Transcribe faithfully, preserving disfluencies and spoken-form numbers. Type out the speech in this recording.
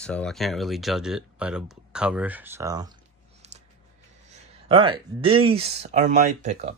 So I can't really judge it by the cover. So, all right, these are my pickup.